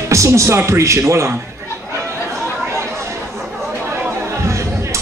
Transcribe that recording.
I soon start preaching. Hold on.